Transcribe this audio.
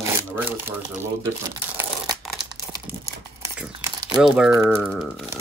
And the regular cards are a little different. Drilbur.